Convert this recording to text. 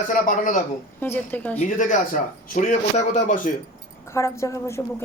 আসা না পাঠানো দেখো? নিজের থেকে আসে। নিজে থেকে আসা। শরীরে কোথায় কোথায় বসে? খারাপ জায়গায় বসে, বুকে।